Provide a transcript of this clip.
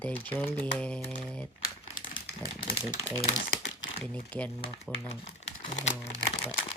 Juliet. Nagbili kayo, binigyan mo ako ng ano,